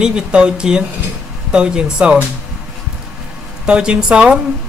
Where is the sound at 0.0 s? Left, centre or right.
Centre.